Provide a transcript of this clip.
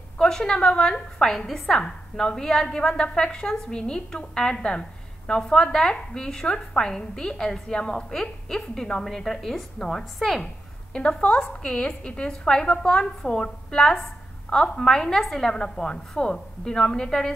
Question number 1, find the sum. Now we are given the fractions, we need to add them. Now for that we should find the LCM of it if denominator is not same. In the first case it is 5 upon 4 plus of minus 11 upon 4. Denominator is